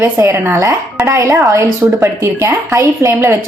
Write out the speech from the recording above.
செய்யறனால கடாயில oil சூடுபடுத்தியிருக்கேன். High ஃப்ளேம்ல வச்சு